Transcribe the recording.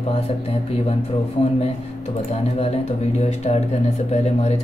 पा सकते हैं P1 Pro phone में, तो बताने वाले हैं। तो वीडियो स्टार्ट करने से पहले हमारे